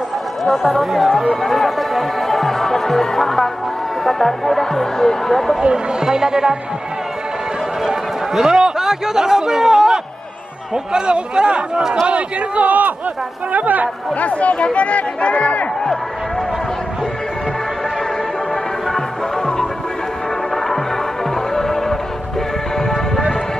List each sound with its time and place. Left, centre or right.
0.5 s speech: centre
5.6 s a man's voice: right
8.4 s a man's voice: centre
12.1 s speech: right
14.2 s speech: left
18.9 s music: centre
21.5 s music: centre